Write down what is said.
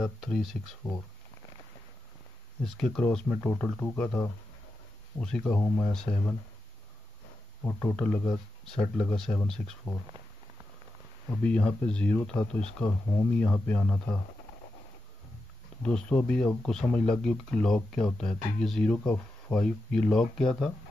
364। इसके क्रॉस में टोटल 2 का था, उसी का होम आया 7 और टोटल लगा सेट लगा 764। अभी यहाँ पे 0 था तो इसका होम ही यहाँ पे आना था। तो दोस्तों अभी आपको समझ लग गई कि लॉग क्या होता है। तो ये 0 का 5, ये लॉग क्या था?